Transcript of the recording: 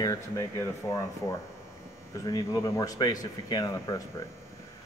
Here to make it a 4-on-4, because we need a little bit more space if we can on a press break.